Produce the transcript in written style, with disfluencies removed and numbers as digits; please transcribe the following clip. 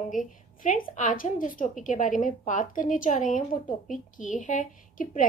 होंगे। फ्रेंड्स, आज हम जिस टॉपिक के बारे में बात करने जा रहे हैं वो टॉपिक ये है कि।